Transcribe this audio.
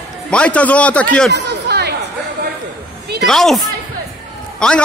Weiter so attackieren. Drauf! Angreifen!